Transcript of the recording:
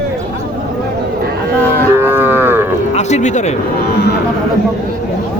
80-র ভিতরে।